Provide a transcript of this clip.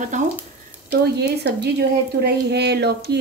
बताऊं तो ये सब्जी जो है तुरई है, लौकी।